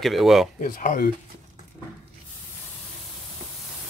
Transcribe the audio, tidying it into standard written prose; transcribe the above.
Give it a whirl. Here's ho.